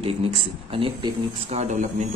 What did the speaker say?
Techniques, अनेक techniques का development.